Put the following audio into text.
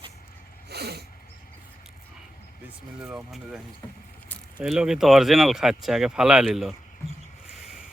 বিসমিল্লাহির রহমানির রহিম। এই লোকই তো অরিজিনাল খাচ্ছে, আগে ফালাই নিল।